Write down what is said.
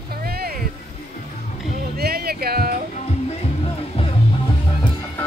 Parade. Oh, there you go.